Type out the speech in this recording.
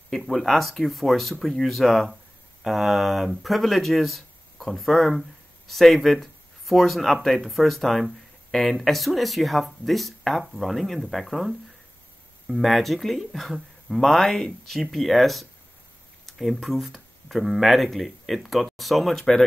It will ask you for superuser privileges, confirm, save it, force an update the first time. And as soon as you have this app running in the background, magically, my GPS improved dramatically. It got so much better.